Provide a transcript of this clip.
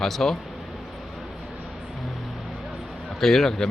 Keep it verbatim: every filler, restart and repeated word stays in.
가서 아까 연락.